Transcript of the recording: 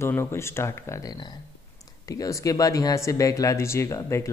दोनों को स्टार्ट कर देना है, ठीक है। उसके बाद यहाँ से बैक ला दीजिएगा। बैक।